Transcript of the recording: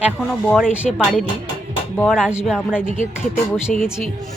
এখনও বর এসে পারেনি, বর আসবে। আমরা এদিকে খেতে বসে গেছি।